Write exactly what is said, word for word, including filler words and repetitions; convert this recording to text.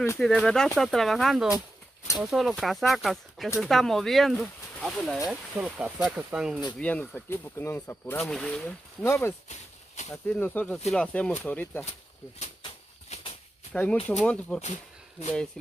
Si de verdad está trabajando o solo casacas que se está moviendo. Ah, pues la verdad, solo casacas están moviéndose aquí porque no nos apuramos, digo yo. No, pues así nosotros así lo hacemos ahorita. Que, que hay mucho monte porque le, si